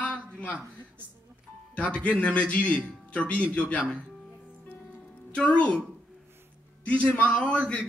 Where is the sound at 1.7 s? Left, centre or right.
Left.